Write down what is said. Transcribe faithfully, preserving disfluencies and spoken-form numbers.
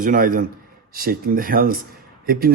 Gözün aydın şeklinde yalnız hepiniz.